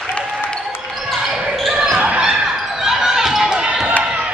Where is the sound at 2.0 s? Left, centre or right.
Right.